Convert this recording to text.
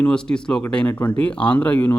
యూనివర్సిటీస్లో ఒకటైనటువంటి Andhra university.